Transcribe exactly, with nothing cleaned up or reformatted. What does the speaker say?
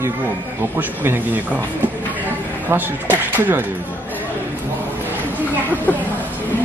생기고 먹고 싶은 게 생기니까 하나씩 꼭 시켜줘야 돼요, 이제.